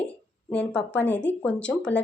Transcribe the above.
నేను పప్పు అనేది కొంచెం పుల్ల.